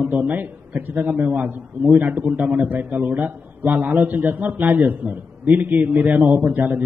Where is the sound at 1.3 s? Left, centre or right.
Right.